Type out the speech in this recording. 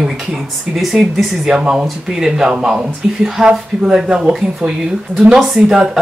With kids, if they say this is the amount, you pay them that amount. If you have people like that working for you, do not see that